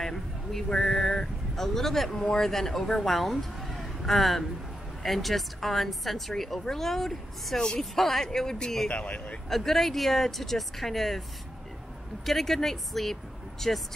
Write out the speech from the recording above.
We were a little bit more than overwhelmed and just on sensory overload. So we thought it would be a good idea to just kind of get a good night's sleep, just